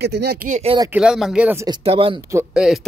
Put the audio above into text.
Que tenía aquí era que las mangueras estaban